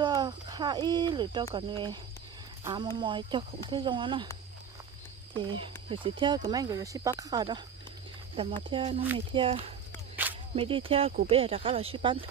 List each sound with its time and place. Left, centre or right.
0.0 s speech: centre
5.3 s speech: centre
8.6 s speech: centre